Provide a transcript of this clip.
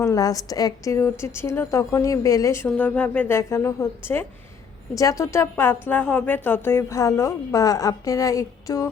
Last একটি রুটি ছিল, তখনই বেলে সুন্দরভাবে দেখানো হচ্ছে। যতটা পাতলা হবে ততই ভালো, বা আপনারা একটু।